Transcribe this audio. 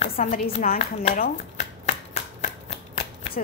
If somebody's non-committal to